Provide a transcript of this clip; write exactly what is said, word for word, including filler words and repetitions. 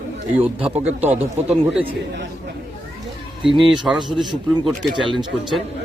এই অধ্যাপকের তো অধঃপতন ঘটেছে। তিনি সরাসরি সুপ্রিম কোর্টকে চ্যালেঞ্জ করছেন।